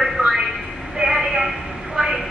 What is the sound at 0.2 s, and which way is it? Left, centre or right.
Vehicle, right.